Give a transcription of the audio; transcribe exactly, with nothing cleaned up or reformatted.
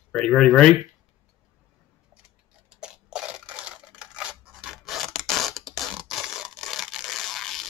Ready, ready, ready.